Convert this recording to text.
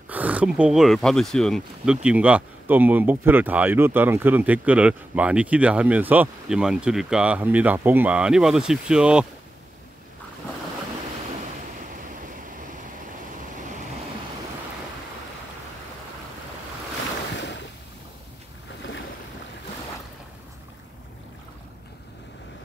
큰 복을 받으신 느낌과 또 뭐 목표를 다 이루었다는 그런 댓글을 많이 기대하면서 이만 줄일까 합니다. 복 많이 받으십시오.